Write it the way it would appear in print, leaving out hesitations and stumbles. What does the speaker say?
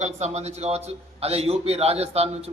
సంబంధించి కావచ్చు, అదే యూపీ, రాజస్థాన్ నుంచి.